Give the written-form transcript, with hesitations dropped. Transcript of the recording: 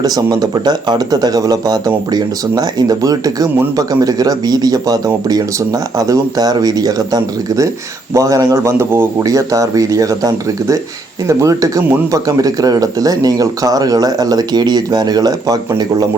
சம்பந்தப்பட்ட அடுத்த தகவலை பார்த்தோம் அப்படின்னு சொன்னால், இந்த வீட்டுக்கு முன்பக்கம் இருக்கிற வீதியை பார்த்தோம் அப்படின்னு சொன்னால் அதுவும் தார் வீதியாகத்தான் இருக்குது. வாகனங்கள் வந்து போகக்கூடிய தார் வீதியாகத்தான் இருக்குது. இந்த வீட்டுக்கு முன்பக்கம் இருக்கிற இடத்துல நீங்கள் கார்களை அல்லது கேடிஹெச் வேனுகளை பார்க் பண்ணிக்கொள்ள முடியும்.